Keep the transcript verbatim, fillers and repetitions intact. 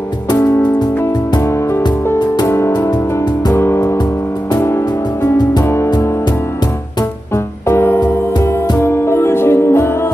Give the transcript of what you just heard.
울지 마.